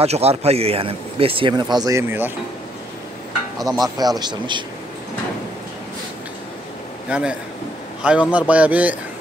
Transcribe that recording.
Daha çok arpa yiyor yani. Besi yemini fazla yemiyorlar. Adam arpaya alıştırmış. Yani hayvanlar bayağı bir.